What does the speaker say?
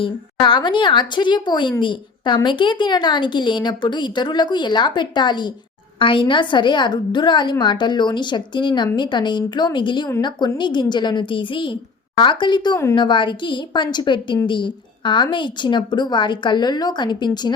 శ్రావణి ఆశ్చర్యపోయింది. తమకే తినడానికి లేనప్పుడు ఇతరులకు ఎలా పెట్టాలి? అయినా సరే ఆ వృద్ధురాలి మాటల్లోని శక్తిని నమ్మి తన ఇంట్లో మిగిలి ఉన్న కొన్ని గింజలను తీసి ఆకలితో ఉన్నవారికి పంచిపెట్టింది. ఆమె ఇచ్చినప్పుడు వారి కళ్ళల్లో కనిపించిన.